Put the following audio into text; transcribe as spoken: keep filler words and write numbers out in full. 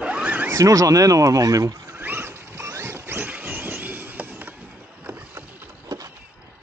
Sinon j'en ai normalement, mais bon.